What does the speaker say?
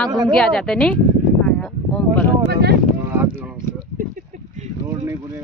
घूम के आ जाते नहीं ओम पर। रोड नहीं।